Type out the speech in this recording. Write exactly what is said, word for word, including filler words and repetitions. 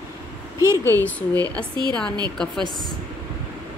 फिर गई सुए असीराने कफ़स।